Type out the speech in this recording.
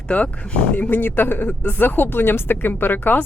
Так? І мені так з захопленням, з таким переказом.